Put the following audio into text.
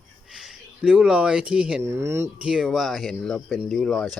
ริ้วรอยที่เห็นที่ว่าเห็นเราเป็นริ้วรอย